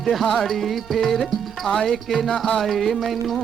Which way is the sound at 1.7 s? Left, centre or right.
Left.